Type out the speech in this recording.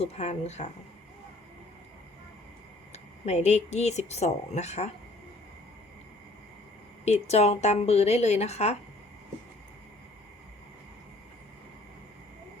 สุพรรณค่ะ หมายเลข 22 นะคะ ปิดจองตามเบอร์ได้เลยนะคะ